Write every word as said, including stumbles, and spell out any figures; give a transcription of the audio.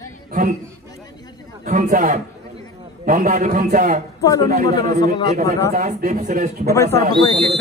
खम खम्चा धनबहादुर खम्चा पहिलो नम्बर एक हजार पचास, देव श्रेष्ठ दुवैतर्फको एक एक।